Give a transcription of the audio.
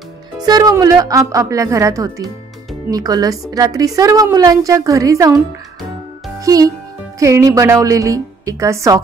सर्व मुलं आपापल्या घरात होती. निकोलस रात्री सर्व मुलांच्या घरी जाऊन ही खेळणी बनवलेली एका सॉक्स.